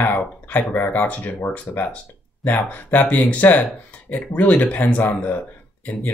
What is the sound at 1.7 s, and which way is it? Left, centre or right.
Speech, left.